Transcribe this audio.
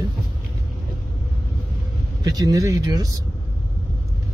Peki nereye gidiyoruz?